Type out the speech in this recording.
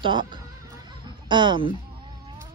Stock.